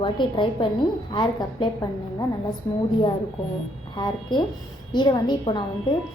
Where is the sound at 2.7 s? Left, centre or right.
Centre.